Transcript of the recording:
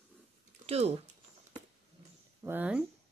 2, 1.